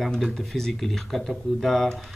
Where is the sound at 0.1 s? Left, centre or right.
Centre.